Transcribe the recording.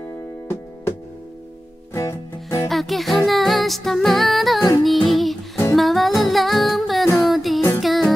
開け放した窓に回るランプのディスカ。